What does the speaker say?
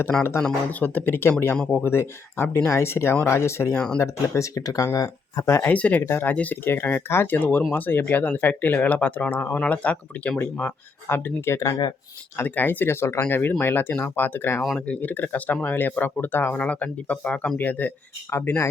அதனால தான் நம்ம வந்து சொத்தை பிரிக்க முடியாமல் போகுது அப்படின்னு ஐஸ்வர்யாவும் ராஜேஸ்வரியும் அந்த இடத்துல பேசிக்கிட்டு இருக்காங்க. அப்போ ஐஸ்வர்யா கிட்ட ராஜேஸ்வரி கேட்குறாங்க, கார்த்தி வந்து ஒரு மாதம் எப்படியாவது அந்த ஃபேக்ட்ரியில் வேலை பார்த்துருவானா, அவனால் தாக்கு பிடிக்க முடியுமா அப்படின்னு கேட்குறாங்க. அதுக்கு ஐஸ்வர்யா சொல்கிறாங்க, விடுமா எல்லாத்தையும் நான் பார்த்துக்கிறேன், அவனுக்கு இருக்கிற கஷ்டமான வேலையை பூரா கொடுத்தா அவனால் கண்டிப்பாக பார்க்க முடியாது அப்படின்னு.